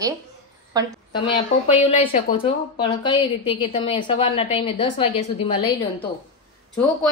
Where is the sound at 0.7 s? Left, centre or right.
Centre.